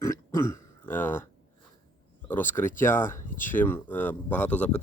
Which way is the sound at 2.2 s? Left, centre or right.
Centre.